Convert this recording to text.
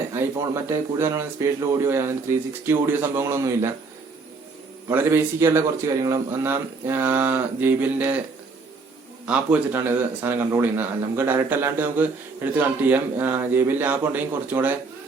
IPhone മറ്റേ കൂടുതലാണ് spatial audio, 360 audio സംഭവങ്ങളൊന്നുമില്ല. വളരെ ബേസിക് ആയിട്ടുള്ള കുറച്ച് കാര്യങ്ങളും. എന്നാൽ JBLന്റെ ആപ്പ് വെച്ചിട്ടാണ് ഇത് സാധനം കൺട്രോൾ ചെയ്യുന്നത്. നമുക്ക് ഡയറക്റ്റ് അല്ലാണ്ട് നമുക്ക് എടുത്ത് കണക്ട് ചെയ്യാം. JBLന്റെ ആപ്പ് ഉണ്ടെങ്കിൽ കുറച്ചും കൂടെ.